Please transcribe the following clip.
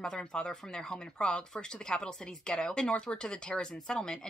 Mother and father from their home in Prague, first to the capital city's ghetto, then northward to the Terezin settlement, and